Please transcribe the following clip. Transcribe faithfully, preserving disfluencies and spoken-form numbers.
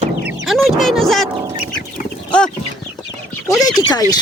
А ну, тікай назад. О, куди тікаєш?